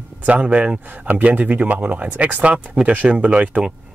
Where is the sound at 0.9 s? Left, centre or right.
Right.